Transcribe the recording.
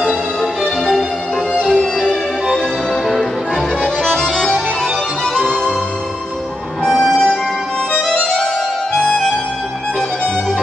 (no speech)